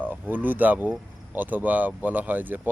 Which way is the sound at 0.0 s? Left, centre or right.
Right.